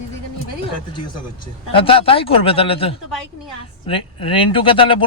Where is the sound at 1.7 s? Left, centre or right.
Centre.